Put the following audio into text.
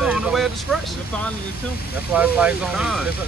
On the way of destruction. Defiling the temple. That's why it's like it's only.